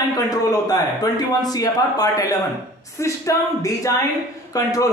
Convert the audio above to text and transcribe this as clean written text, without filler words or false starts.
Control होता है, 21 CFR part 11 system design control।